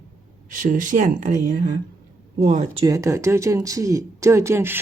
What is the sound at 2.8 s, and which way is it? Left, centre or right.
Speech, centre.